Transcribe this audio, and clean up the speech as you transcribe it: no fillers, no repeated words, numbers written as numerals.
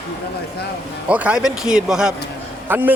อ๋อขายเป็นขีดบ่ครับ อันหนึ่ง